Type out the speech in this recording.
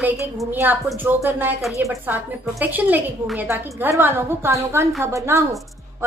लेके घूमिए, आपको जो करना है करिए, बट साथ में प्रोटेक्शन लेके घूमिए ताकि घर वालों को कानों कान खबर ना हो। और